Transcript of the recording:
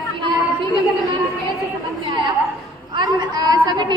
ठीक है, मुझे मैम देर से समझ में आया और सभी।